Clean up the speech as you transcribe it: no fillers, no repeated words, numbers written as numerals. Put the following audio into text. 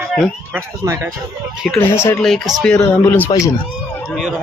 हं? रस्ताच नाही, काय करणार? इकडे ह्या साईडला एक स्पेअर ॲम्ब्युलन्स पाहिजे ना.